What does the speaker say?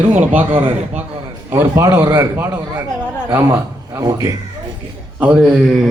உங்களை பார்க்க வர்றாரு, அவர் பாட வர்றாரு. ஆமா, ஓகே. அவரு.